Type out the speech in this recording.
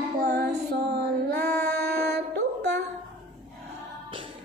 Wa sholatuka.